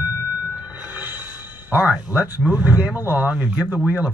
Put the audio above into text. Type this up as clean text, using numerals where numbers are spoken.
All right, let's move the game along and give the wheel a